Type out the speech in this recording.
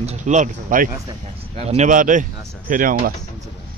ल भाइ, धन्यवाद है, फेरि आउँला।